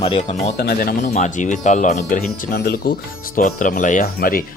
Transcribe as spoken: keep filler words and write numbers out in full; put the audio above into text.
మరి ఒక నూతన దినమును మా జీవితాల్లో అనుగ్రహించినందుకు స్తోత్రములయ్యా. మరి.